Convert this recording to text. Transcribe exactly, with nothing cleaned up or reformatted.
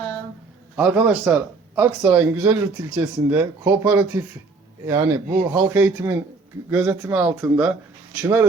Arkadaşlar, Aksaray'ın Güzelyurt ilçesinde kooperatif, yani bu halk eğitimin gözetimi altında Çınar